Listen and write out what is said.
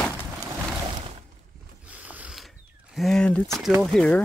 And it's still here.